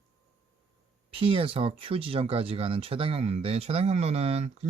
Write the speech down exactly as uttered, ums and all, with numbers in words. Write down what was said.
P에서 Q 지점까지 가는 최단 경로인데 최단 경로는 그냥